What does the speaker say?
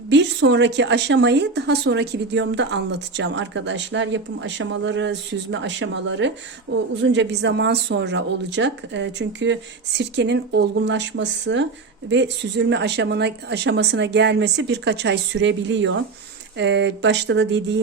Bir sonraki aşamayı daha sonraki videomda anlatacağım arkadaşlar. Yapım aşamaları, süzme aşamaları o uzunca bir zaman sonra olacak. Çünkü sirkenin olgunlaşması ve süzülme aşamasına gelmesi birkaç ay sürebiliyor. Başta da dediğim